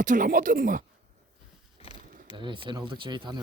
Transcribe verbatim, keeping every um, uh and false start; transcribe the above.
Hatırlamadın mı? Evet, seni oldukça iyi tanıyorum.